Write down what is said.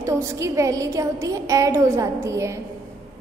तो उसकी वैल्यू क्या होती है, ऐड हो जाती है।